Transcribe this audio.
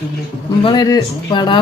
നമ്മളൊരു പടാ.